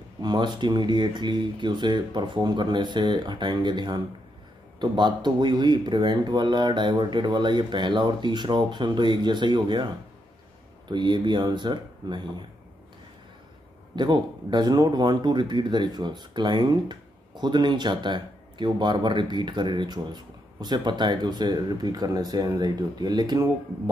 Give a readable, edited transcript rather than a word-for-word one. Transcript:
Must immediately कि उसे perform करने से हटाएंगे ध्यान। तो बात तो वही हुई, प्रिवेंट वाला, डाइवर्टेड वाला, ये पहला और तीसरा ऑप्शन तो एक जैसा ही हो गया, तो ये भी आंसर नहीं है। देखो, does not want to repeat the rituals, client खुद नहीं चाहता है कि वो बार बार रिपीट करे रिचुअल्स को, उसे पता है कि उसे रिपीट करने से एंजाइटी होती है, लेकिन वो।